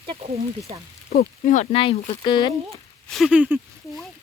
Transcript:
จะคุมพี่สัง ผู้มีหอดในหูก็เกิน โอ้ย